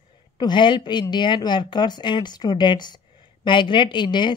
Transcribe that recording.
To help Indian workers and students migrate in a